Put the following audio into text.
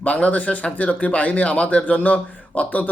বাংলাদেশের শান্তিরক্ষী বাহিনী আমাদের জন্য অত্যন্ত।